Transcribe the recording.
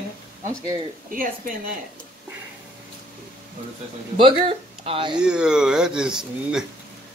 I'm scared. You gotta spin that. Booger? Alright. Ew, that just.